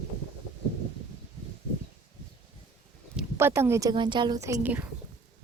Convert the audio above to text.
પતંગે જગવાનું ચાલુ થઈ ગયું.